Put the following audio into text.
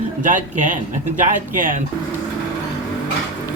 Zayed Khan, Zayed Khan.